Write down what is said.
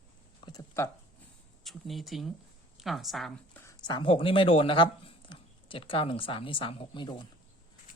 ก็จะตัด ชุดนี้ทิ้ง3 36นี่ไม่โดนนะครับ7913นี่36ไม่โดน